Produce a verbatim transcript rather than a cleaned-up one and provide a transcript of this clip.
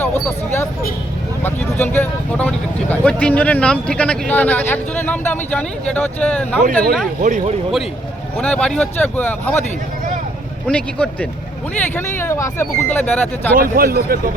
অবস্থা সিরিয়াস, বাকি দুজনকে মোটামুটি ঠিক আছে। ওই তিনজনের নাম ঠিকানা কিছু জানা না, না, গেছে? একজনের নামটা আমি জানি, যেটা হচ্ছে নাম জানি না, হরি হরি হরি। ওনার বাড়ি হচ্ছে আহ, ভাবাদি। উনি কি করতেন? উনি এখানেই আসে বকুলতলায় বেড়াতে চা।